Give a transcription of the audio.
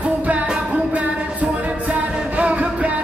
Boom, batter, boom, batter, torn and tattered. The